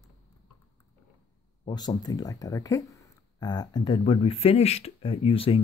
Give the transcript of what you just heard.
Or something like that, okay? And then when we finished using